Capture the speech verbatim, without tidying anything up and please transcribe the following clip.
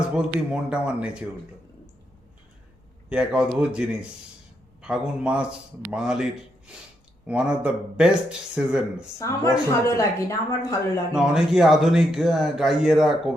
বলতেই মনটা আমার নেচে উঠল। এ এক অদ্ভুত জিনিস, ফাগুন মাস বাঙালির one of the best season. আমার ভালো লাগে না, আমার ভালো লাগে না। অনেকেই আধুনিক গাইয়েরা।